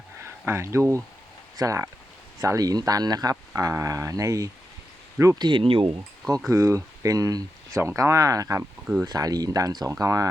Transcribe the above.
ดู สละสาลีอินตันนะครับ ใน รูปที่เห็นอยู่ก็คือเป็น 295 นะครับคือสาลีอินตัน 295